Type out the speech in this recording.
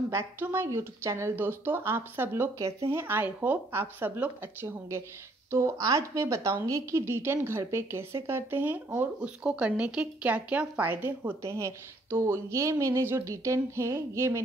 Back to my YouTube channel. दोस्तों, आप सब लोग कैसे हैं? I hope आप सब लोग अच्छे होंगे। तो आज मैं बताऊंगी कि डीटैन घर पे कैसे करते हैं और उसको करने के क्या क्या फ़ायदे होते हैं। तो ये मैंने जो डीटैन है ये मैंने